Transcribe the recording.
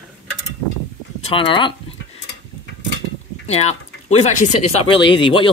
Timer up. Now, we've actually set this up really easy. What you'll